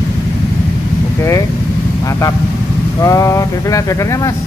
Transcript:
Oke, mantap. Devil Night Breakernya Mas.